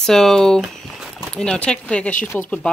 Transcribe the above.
So, you know, technically I guess you're supposed to put